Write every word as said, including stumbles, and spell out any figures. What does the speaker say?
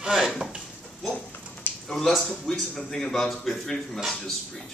All right. Well, over the last couple of weeks, I've been thinking about, we have three different messages to preach.